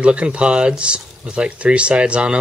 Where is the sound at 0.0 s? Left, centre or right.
Centre.